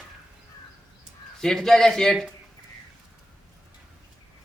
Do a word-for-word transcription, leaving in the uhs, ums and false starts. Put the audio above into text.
શેઠ ક્યાં જાય શેઠ?